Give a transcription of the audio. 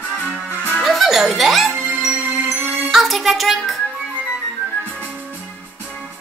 Well, hello there. I'll take that drink.